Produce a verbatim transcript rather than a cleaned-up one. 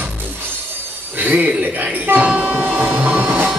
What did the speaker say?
रेलगाड़ी।